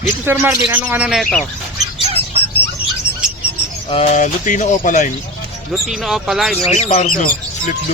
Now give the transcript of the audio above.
Dito Sir Marvin, anong ano na ito? Lutino Opaline. Lutino Opaline. Split Parblue. Split blue.